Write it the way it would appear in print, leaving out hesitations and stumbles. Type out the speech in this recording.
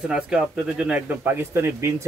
আজকে আপনাদের জন্য একদম পাকিস্তানি বিন।